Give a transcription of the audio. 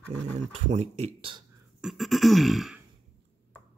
And 28.